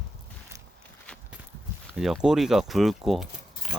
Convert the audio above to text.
그죠? 꼬리가 굵고.